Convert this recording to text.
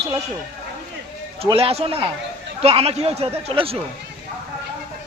চলে আসো, চলে আসো না তো। আমার কি হয়েছে দাদা? চলে আসো।